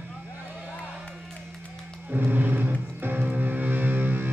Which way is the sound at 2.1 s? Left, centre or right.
Right.